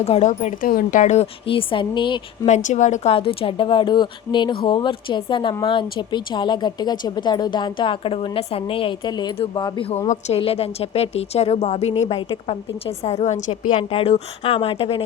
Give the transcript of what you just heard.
గొడవ పెడుతూ ఉంటాడు. ఈ సన్నీ మంచివాడు కాదు, చెడ్డవాడు, నేను హోంవర్క్ చేశానమ్మా అని చెప్పి చాలా గట్టిగా చెబుతాడు. దాంతో అక్కడ ఉన్న సన్నీ అయితే లేదు, బాబీ హోంవర్క్ చేయలేదని చెప్పి టీచరు బాబీని బయటకు పంపించేశారు అని చెప్పి అంటాడు. ఆ మాట విన.